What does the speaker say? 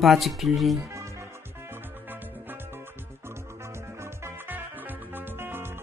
Particulier.